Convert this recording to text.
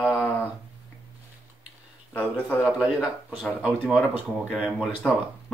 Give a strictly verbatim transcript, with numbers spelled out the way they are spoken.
La dureza de la playera, pues a, a última hora pues como que me molestaba.